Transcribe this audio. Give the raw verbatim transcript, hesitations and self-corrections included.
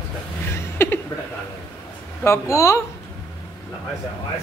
Rocky.